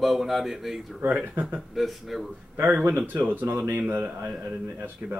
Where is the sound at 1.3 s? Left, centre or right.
Right.